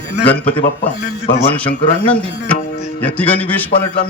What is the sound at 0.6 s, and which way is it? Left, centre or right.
Speech, left.